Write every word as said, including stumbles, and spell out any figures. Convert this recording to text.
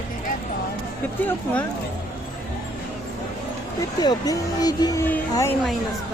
fifty off nga. fifty off. Di, di. Ay, minus.